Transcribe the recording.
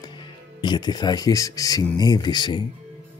Γιατί θα έχεις συνείδηση.